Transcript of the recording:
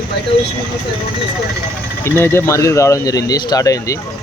ఇన్ని అయితే మార్కెట్ రావడం జరిగింది, స్టార్ట్ అయింది.